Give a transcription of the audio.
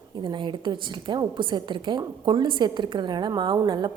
இதை நான் எடுத்து வச்சுருக்கேன். உப்பு சேர்த்துருக்கேன். கொள்ளு சேர்த்துருக்கிறதுனால மாவு நல்லா